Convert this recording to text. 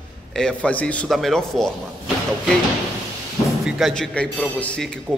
fazer isso da melhor forma, tá ok? Fica a dica aí para você que